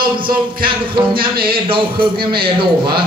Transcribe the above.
De som kan sjunga med, de sjunger med då, va?